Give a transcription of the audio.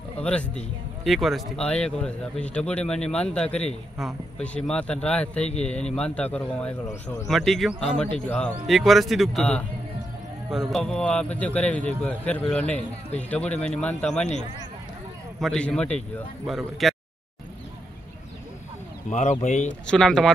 વર્ષથી. એક વર્ષથી? હા, એક વર્ષ. પછી ઢબુડીમાંની માનતા કરી. પછી માતાને રાહત થઈ ગઈ, એની માનતા કરવામાં આવેલો છો. મટી ગયું? હા, મટી ગયું. હા. એક વર્ષથી દુખતું હતું? બરોબર. આ બધું કરાવી દીધું, ફેર પડ્યો નહીં. પછી ઢબુડીમાંની માનતા માની, મટી ગયો. બરોબર. મારો ભાઈ. શું નામ તમારું?